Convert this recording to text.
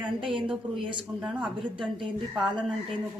అంటే ఏందో ప్రూవ్ చేసుకుంటాను. అభివృద్ధి అంటే ఏంది, పాలన అంటే ఏంది, ఒక